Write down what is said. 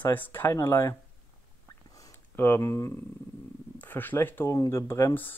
Das heißt, keinerlei Verschlechterung der